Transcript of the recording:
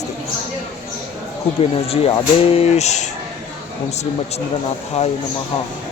खूप एनर्जी. आदेश. ओम श्री मच्छिंद्रनाथाय नमः.